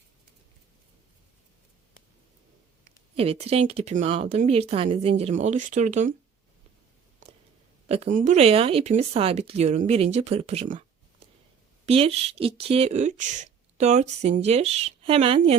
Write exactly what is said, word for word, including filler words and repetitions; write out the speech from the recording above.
Evet, renkli ipimi aldım. Bir tane zincirimi oluşturdum. Bakın buraya ipimi sabitliyorum. Birinci pırpırımı. bir, iki, üç, dört zincir. Hemen